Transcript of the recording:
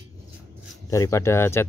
Daripada cat.